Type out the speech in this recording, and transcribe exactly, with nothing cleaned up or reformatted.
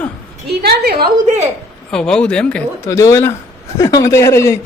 ઈ ના દે, વાવું દે. ઓ, વાવું દે એમ કે તો દેવો એલા, અમે તૈયાર જ.